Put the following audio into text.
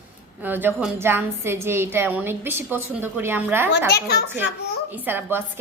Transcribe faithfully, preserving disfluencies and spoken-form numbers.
যখন জানছে যে এটা অনেক বেশি পছন্দ করি আমরা, তারপর হচ্ছে ইসার আব্বু আজকে।